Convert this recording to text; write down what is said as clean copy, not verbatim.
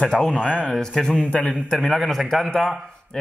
Z1, ¿eh? Es que es un terminal que nos encanta.